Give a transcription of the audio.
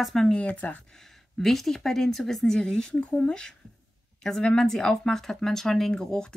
Was man mir jetzt sagt. Wichtig bei denen zu wissen, sie riechen komisch. Also wenn man sie aufmacht, hat man schon den Geruch.